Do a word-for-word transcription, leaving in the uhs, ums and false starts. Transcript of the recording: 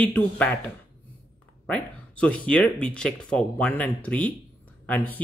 two pattern, right? So here we checked for one and three, and here.